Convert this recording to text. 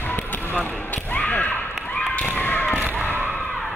順番でいい。